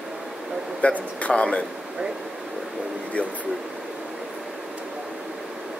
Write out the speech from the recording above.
That's common Right? when you deal in food.